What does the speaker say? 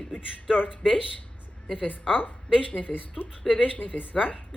3, 4, 5 nefes al, 5 nefes tut ve 5 nefes ver.